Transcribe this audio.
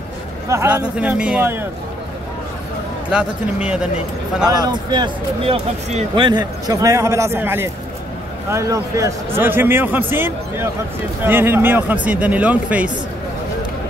3800. 3800 ذني فنرات. هاي long face 150. وينها؟ شوفنا إياها بلا زحمة عليك. هاي long face زوجهم 150؟ 150. اثنينهن 150 ذني long face.